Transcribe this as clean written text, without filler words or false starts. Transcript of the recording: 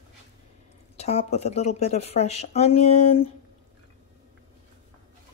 Top with a little bit of fresh onion.